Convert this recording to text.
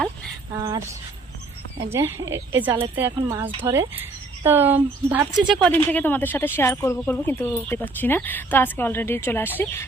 আর এই যে এই জালেতে এখন মাছ ধরে। তো ভাবছি যে কদিন থেকে তোমাদের সাথে শেয়ার করব কিন্তু পাচ্ছি না। তো আজকে অলরেডি চলে আসছি।